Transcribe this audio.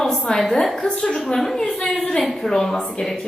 Olsaydı kız çocuklarının %100'ü renk körü olması gerekirdi.